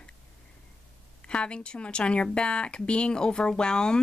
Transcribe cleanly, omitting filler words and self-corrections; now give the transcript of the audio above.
Having too much on your back, being overwhelmed.